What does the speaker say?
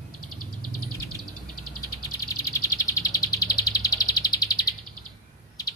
(no speech)